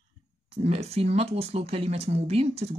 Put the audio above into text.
فين ما توصلوا كلمة مبين.